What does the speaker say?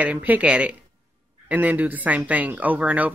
And pick at it and then do the same thing over and over.